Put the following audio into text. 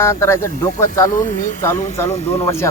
तर याचं डोकं चालून मी चालून चालून 2 वर्षात.